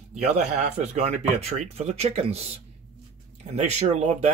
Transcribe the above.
The other half is going to be a treat for the chickens. And they sure love that.